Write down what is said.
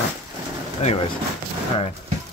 Anyways, all right.